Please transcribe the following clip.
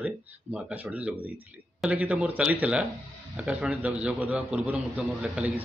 ମୁଁ ଆକାଶବାଣୀରେ ଯୋଗ ଦେଇଥିଲି। ଲେଖାଲେଖି ତ ମୋର ଚାଲିଥିଲା। ଆକାଶବାଣୀ ଯୋଗ ଦେବା ପୂର୍ବରୁ ମଧ୍ୟ ମୋର ଲେଖାଲେଖି।